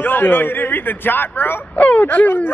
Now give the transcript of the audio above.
Yo, bro, you didn't read the chat, bro? Oh, jeez.